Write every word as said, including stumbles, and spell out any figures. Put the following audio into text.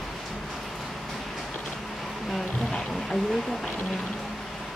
Rồi các bạn ở dưới các bạn.